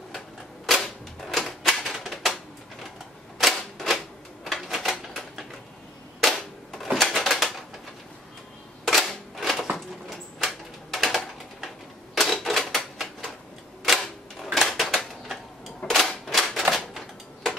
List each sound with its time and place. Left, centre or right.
0.7 s typewriter: centre
3.3 s typewriter: centre
8.8 s a sound: centre
12.2 s typewriter: centre
13.9 s a sound: centre
15.9 s typewriter: centre